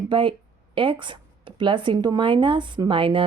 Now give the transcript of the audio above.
By x plus into minus minus.